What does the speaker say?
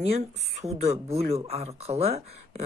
Суды бөлу арқылы.